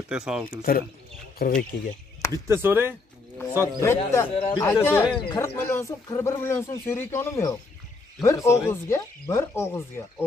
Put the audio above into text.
Bitta hisob qilsa. 42ga. Bitta so'rang. Sotdi. Bitta aka Bitta so'rang. 40 million so'm, 41 million so'm so'rayotganim yo'q. Bir og'izga, bir og'izga.